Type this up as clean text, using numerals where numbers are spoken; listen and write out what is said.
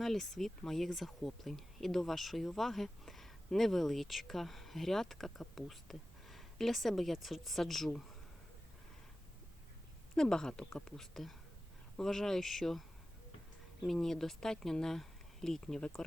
Каналі "Світ моїх захоплень". І до вашої уваги невеличка грядка капусти. Для себе я саджу небагато капусти. Вважаю, що мені достатньо на літнє використання.